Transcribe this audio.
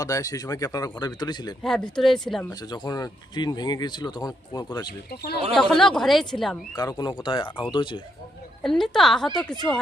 দেয় সেই সময় কি আপনারা ঘরের ভিতরেই ছিলেন? হ্যাঁ, ভিতরেই ছিলাম। আচ্ছা, যখন টিন ভেঙে গিয়েছিল তখন কোথায় ছিলেন? তখনও ঘরেই ছিলাম। কারো কোনো কোথায় আহত হয়েছে? এমনি তো আহত কিছু।